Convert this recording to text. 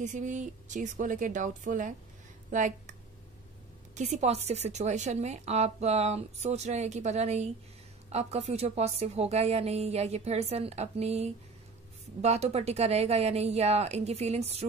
किसी भी चीज़ को लेकर डाउटफुल है, लाइक किसी पॉजिटिव सिचुएशन में आप सोच रहे हैं कि पता नहीं आपका फ्यूचर पॉजिटिव होगा या नहीं, या ये पर्सन अपनी बातों पर टिका रहेगा या नहीं, या इनकी फीलिंग्स ट्रू।